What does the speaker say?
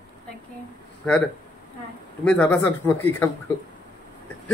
তাকে। হয় নাই? হয়। তুমি জানা জানো মই কি কাম কৰোঁ?